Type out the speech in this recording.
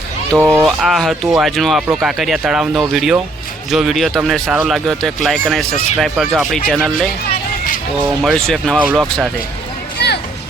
તો આ હતું આજનો આપણો કાંકરિયા તળાવનો વિડીયો. જો વિડીયો તમને સારો લાગ્યો તો એક લાઇક અને સબસ્ક્રાઈબ કરજો આપણી ચેનલને. તો મળીશું એક નવા વ્લોગ સાથે.